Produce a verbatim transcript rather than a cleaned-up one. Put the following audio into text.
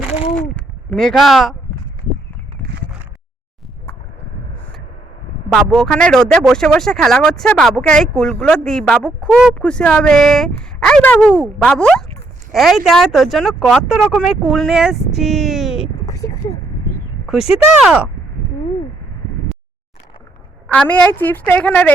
মেঘা। বাবু ওখানে রোদে বসে বসে খেলা করছে। বাবুকে এই কুলগুলো দিই, বাবু খুব খুশি হবে। এই বাবু, বাবু এই দেখ তোর জন্য কত রকমের কুল নিয়ে এসেছি। খুশি তো? আমি এই চিপসটা এখানে।